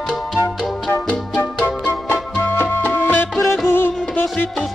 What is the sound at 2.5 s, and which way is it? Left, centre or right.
Music, left.